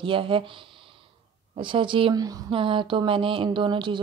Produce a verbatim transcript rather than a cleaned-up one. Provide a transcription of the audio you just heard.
दिया है। अच्छा जी, तो मैंने इन दोनों चीज़ों।